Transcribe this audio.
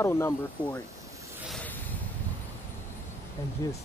Number for it. And just